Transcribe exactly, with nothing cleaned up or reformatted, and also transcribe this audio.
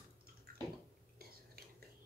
This is gonna be.